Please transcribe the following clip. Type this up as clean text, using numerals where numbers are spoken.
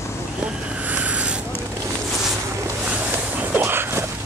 Vambora.